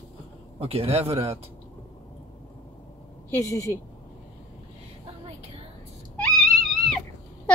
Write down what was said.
Oké, rij vooruit. Hier is hij. Oh my god.